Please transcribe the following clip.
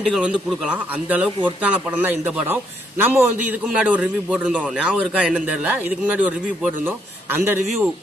வந்து கொடுக்கலாம். அந்த அளவுக்கு ஒர்த்தான படம் தான் இந்த படம். நம்ம வந்து இதுக்கு முன்னாடி ஒரு ரிவ்யூ போட்டிருந்தோம், ஞாபகம் இருக்கா என்னன்னு தெரியல. இதுக்கு முன்னாடி ஒரு ரிவ்யூ போட்டிருந்தோம். அந்த ரிவ்யூ